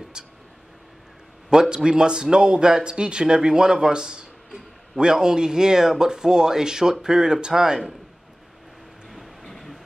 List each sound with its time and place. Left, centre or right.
0.2 s a sound: right
1.5 s speech: centre
9.4 s train: centre